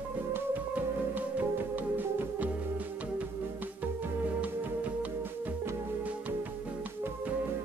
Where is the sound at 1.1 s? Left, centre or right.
Right.